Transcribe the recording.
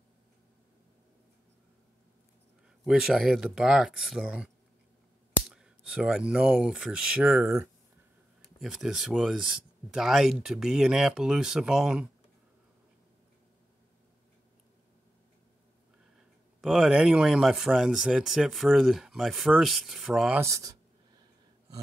Wish I had the box, though, so I know for sure if this was dyed to be an Appaloosa bone. But anyway, my friends, that's it for my first frost.